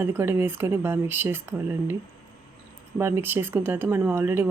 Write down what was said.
అది కూడా వేసుకొని బాగా మిక్స్ చేసుకోవాలండి. బాగా మిక్స్ చేసుకున్న తర్వాత మనం ఆల్రెడీ